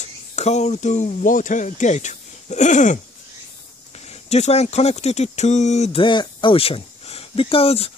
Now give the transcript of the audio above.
Called Water Gate. This one connected to the ocean because